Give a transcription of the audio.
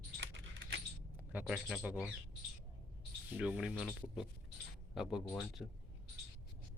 આ કૃષ્ણ ભગવાન, જોગણીમાનો ફોટો, આ ભગવાન છે.